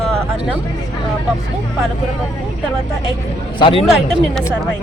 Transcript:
అన్నం, పప్పు, పాలకూర పప్పు, తర్వాత ఎగ్, మూడు ఐటమ్ నిన్న సర్వ్ అయింది.